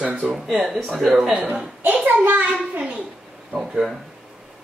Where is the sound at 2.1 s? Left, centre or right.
Right.